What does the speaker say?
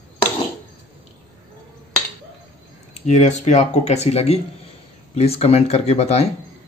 ये रेसिपी आपको कैसी लगी प्लीज़ कमेंट करके बताएं।